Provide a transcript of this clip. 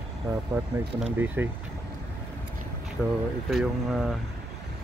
Part na ito ng DC. So ito yung